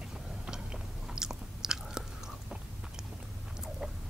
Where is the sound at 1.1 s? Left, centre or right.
Centre.